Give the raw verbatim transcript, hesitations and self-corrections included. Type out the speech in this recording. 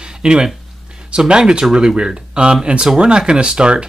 Anyway, so magnets are really weird. Um, and so we're not gonna start.